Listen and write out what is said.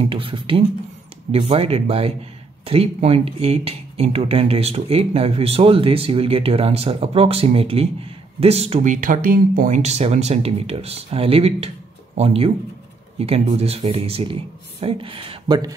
Into 15 divided by 3.8 into 10 raised to 8. Now if you solve this, you will get your answer approximately this to be 13.7 centimeters. I leave it on you. You can do this very easily, right? But